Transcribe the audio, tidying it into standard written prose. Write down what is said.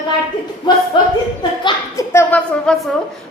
काढते बसव, तिथं काढते बसू बसू.